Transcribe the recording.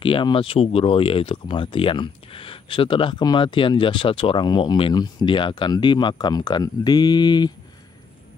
Kiamat sugro, yaitu kematian. Setelah kematian jasad seorang mukmin, dia akan dimakamkan di